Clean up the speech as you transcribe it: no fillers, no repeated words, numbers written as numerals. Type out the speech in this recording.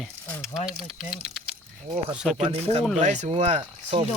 เออ ไว้ไปแข้ง โอ้ ขัน สดจนฟูนเลย สัวส้ม